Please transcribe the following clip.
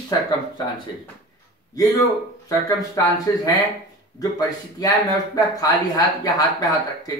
Circumstances, ये जो circumstances हैं, जो परिस्थितियां, मैं उसमें खाली हाथ या हाथ पे हाथ रखे।